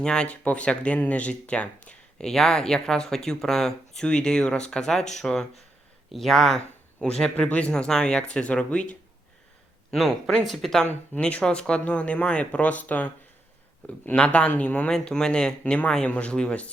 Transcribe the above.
Знять повсякденне життя. Я якраз хотів про цю ідею розказати, що я вже приблизно знаю, як це зробити. Ну, в принципі, там нічого складного немає, просто на даний момент у мене немає можливості.